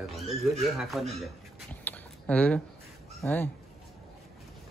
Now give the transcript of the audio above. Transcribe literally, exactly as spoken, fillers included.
Khoảng dưới dưới hai phân nhỉ? Ừ. Đấy.